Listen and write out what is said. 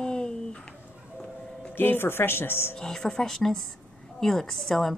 Yay for freshness. Yay for freshness. You look so